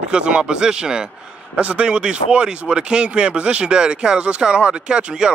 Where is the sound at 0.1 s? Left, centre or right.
Right.